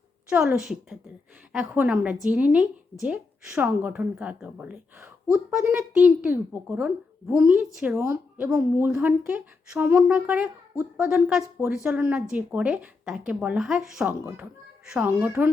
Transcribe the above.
চলো শিক্ষার্থীরা, এখন আমরা জেনে নেই যে সংগঠন কাকে বলে। উৎপাদনের তিনটি উপকরণ ভূমি, শ্রম এবং মূলধনকে সমন্বয় করে উৎপাদন কাজ পরিচালনা যে করে তাকে বলা হয় সংগঠন। সংগঠন।